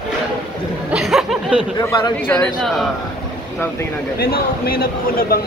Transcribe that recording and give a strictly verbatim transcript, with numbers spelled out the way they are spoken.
Pero parang church, May ganun, oo. ah, something na gano'n. May, na, may nabuo na bang